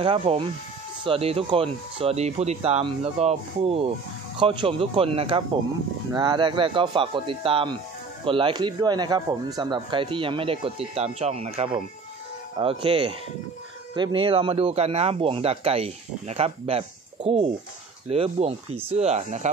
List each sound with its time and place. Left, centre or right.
0.0 s speech: right